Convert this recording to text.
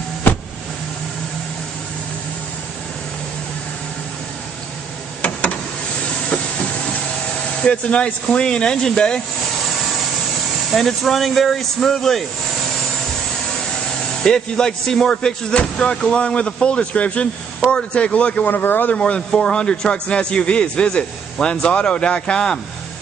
It's a nice clean engine bay, and it's running very smoothly. If you'd like to see more pictures of this truck along with a full description, or to take a look at one of our other more than 400 trucks and SUVs, visit lenzauto.com.